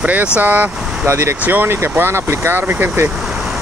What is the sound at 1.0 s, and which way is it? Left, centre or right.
Speech, right.